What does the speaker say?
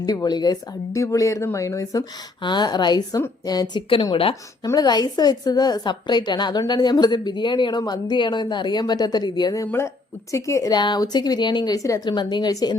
അടിപൊളി ഗൈസ്, അടിപൊളിയായിരുന്നു മയോണൈസും ആ റൈസും ചിക്കനും കൂടെ. നമ്മൾ റൈസ് വെച്ചത് സെപ്പറേറ്റ് ആണ്. അതുകൊണ്ടാണ് ഞാൻ പറഞ്ഞത് ബിരിയാണിയാണോ മന്തിയാണോ എന്ന് അറിയാൻ പറ്റാത്ത രീതിയാണ്. നമ്മൾ ഉച്ചയ്ക്ക് ബിരിയാണിയും കഴിച്ച് രാത്രി മന്തിയും കഴിച്ച്.